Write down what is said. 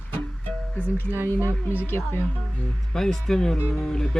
Bizimkiler yine müzik yapıyor. Evet, ben istemiyorum öyle.